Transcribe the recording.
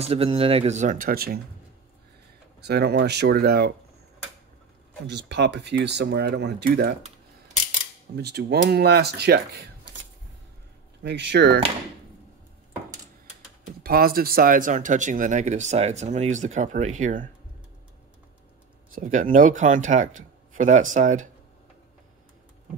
Positive and the negatives aren't touching, so I don't want to short it out. I'll just pop a fuse somewhere. I don't want to do that. Let me just do one last check. Make sure the positive sides aren't touching the negative sides. And I'm going to use the copper right here. So I've got no contact for that side. No